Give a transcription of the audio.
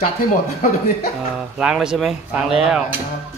จัดให้หมดนะครับตรงนี้ ล้างแล้วใช่ไหมล้างแล้ว ครับ